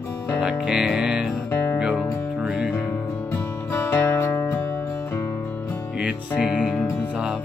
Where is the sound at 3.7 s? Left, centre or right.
Left.